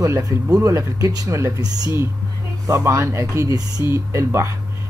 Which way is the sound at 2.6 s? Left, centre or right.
Right.